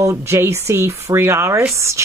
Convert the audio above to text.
JC Friaris.